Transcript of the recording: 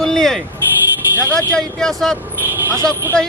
अतुलनीय आहे. जगाच्या इतिहासात असा कुठंही.